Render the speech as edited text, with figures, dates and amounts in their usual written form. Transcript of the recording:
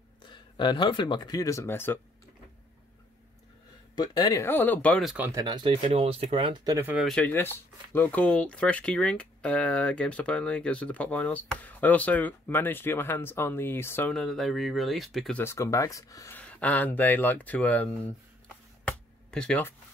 And hopefully my computer doesn't mess up. But anyway, oh, a little bonus content actually, if anyone wants to stick around. Don't know if I've ever showed you this. Little cool Thresh keyring, GameStop only, goes with the pop vinyls. I also managed to get my hands on the Sona that they re-released because they're scumbags. And they like to piss me off.